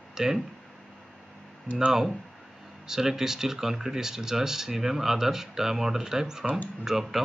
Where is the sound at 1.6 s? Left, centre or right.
Centre.